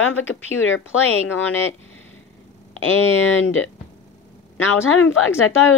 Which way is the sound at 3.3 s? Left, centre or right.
Left.